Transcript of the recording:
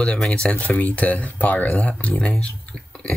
Would have made sense for me to pirate that, you know.